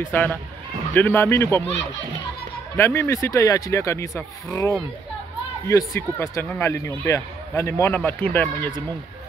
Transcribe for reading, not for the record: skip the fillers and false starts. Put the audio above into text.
Sana ndio nimeamini kwa Mungu, na mimi sitaiachilia kanisa from hiyo siku Pastor Ng'ang'a aliniombea na nimeona matunda ya Mwenyezi Mungu.